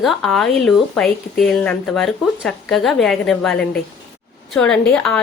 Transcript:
Oil పైకి తేలినంత వరకు చక్కగా వేగనివ్వాలండి. చూడండి,